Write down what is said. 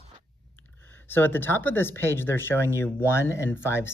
So at the top of this page, they're showing you 1 and 5